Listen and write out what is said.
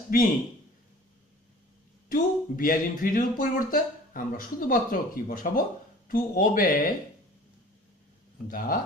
Me. To be এর infinitive পরিবর্তে আমরা শুধুমাত্র কি বসাবো? To obey the.